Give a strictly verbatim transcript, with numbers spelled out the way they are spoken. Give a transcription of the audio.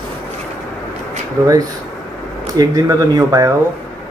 तो गाइस एक दिन में तो नहीं हो पाएगा वो।